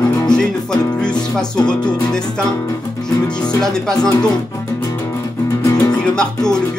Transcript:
Allongé une fois de plus face au retour du destin, je me dis cela n'est pas un don. J'ai pris le marteau, le